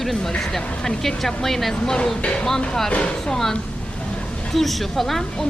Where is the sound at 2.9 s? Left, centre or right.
Left.